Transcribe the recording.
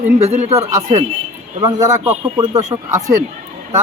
Invigilator আছেন এবং যারা কক্ষ পরিদর্শক আছেন।